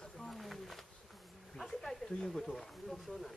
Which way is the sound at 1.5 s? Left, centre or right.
Centre.